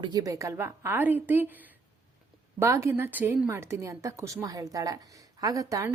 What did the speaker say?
ಹುಡುಗಿ ಬೇಕಲ್ವಾ, ಆ ರೀತಿ ಬಾಗಿನ ಚೇಂಜ್ ಮಾಡ್ತೀನಿ ಅಂತ ಕುಸುಮ ಹೇಳ್ತಾಳೆ. ಆಗ ತಾಂಡ.